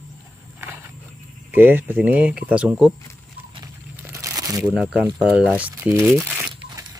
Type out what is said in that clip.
Oke, seperti ini kita sungkup menggunakan plastik.